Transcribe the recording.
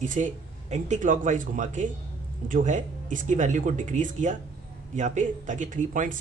इसे anti clockwise घुमा के जो है इसकी वैल्यू को डिक्रीज़ किया यहाँ पे, ताकि 3.